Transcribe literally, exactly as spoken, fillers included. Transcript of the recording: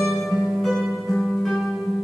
(no speech)